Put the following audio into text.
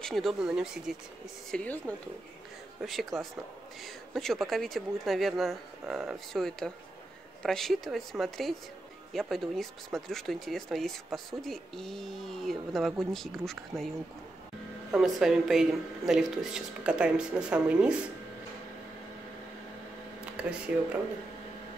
Очень удобно на нем сидеть. Если серьезно, то вообще классно. Ну что, пока Витя будет, наверное, все это просчитывать, смотреть, я пойду вниз, посмотрю, что интересного есть в посуде и в новогодних игрушках на елку. А мы с вами поедем на лифту сейчас, покатаемся на самый низ. Красиво, правда?